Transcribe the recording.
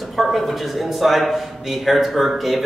Department, which is inside the Herzberg